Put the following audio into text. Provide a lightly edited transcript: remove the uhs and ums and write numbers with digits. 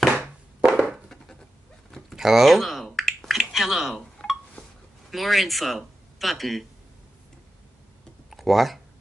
Hello? Hello. Hello. More info. Button. What?